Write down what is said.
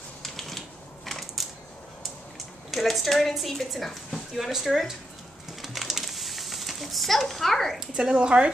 Okay, let's stir it and see if it's enough. You want to stir it? It's so hard. It's a little hard.